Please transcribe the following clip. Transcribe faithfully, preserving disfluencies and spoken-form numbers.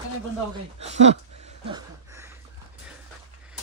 बंद हो गई।